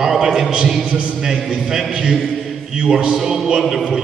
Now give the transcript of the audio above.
Father, in Jesus' name, we thank you. You are so wonderful.